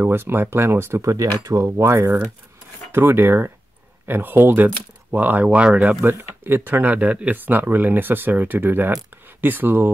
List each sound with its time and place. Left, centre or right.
0.0 s speech: right
6.0 s speech: right